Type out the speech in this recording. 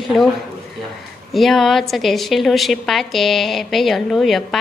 Hlub. Yog txoj kev sib hlub sib pab ces peb yuav hlub yuav pab.